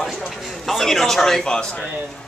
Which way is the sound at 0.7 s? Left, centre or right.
Centre.